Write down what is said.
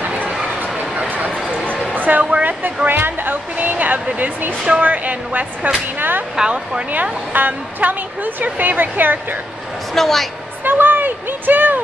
So we're at the grand opening of the Disney Store in West Covina, California. Tell me, who's your favorite character? Snow White. Snow White, me too.